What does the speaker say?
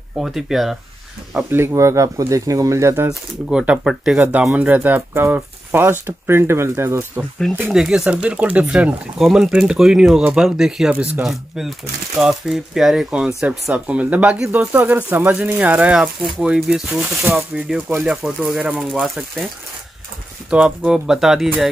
बहुत ही प्यारा अप्लिक वर्क आपको देखने को मिल जाता है। गोटा पट्टे का दामन रहता है आपका और फास्ट प्रिंट मिलते हैं दोस्तों। प्रिंटिंग देखिए सर, बिल्कुल different, common print कोई नहीं होगा। वर्क देखिए आप इसका, जी बिल्कुल, काफ़ी प्यारे कॉन्सेप्ट्स आपको मिलते हैं। बाकी दोस्तों अगर समझ नहीं आ रहा है आपको कोई भी सूट तो आप वीडियो कॉल या फोटो वगैरह मंगवा सकते हैं, तो आपको बता दिया जाएगा।